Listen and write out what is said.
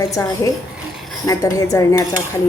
आहे, नाहीतर हे जळण्याचा खाली.